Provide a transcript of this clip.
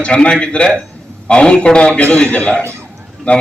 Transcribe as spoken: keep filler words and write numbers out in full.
ಚೆನ್ನಾಗಿದ್ರೆ ಅವನ್ ಕೊಡೋ ಗೆಲುವು ಇದೆಯಲ್ಲ. ನಾವು.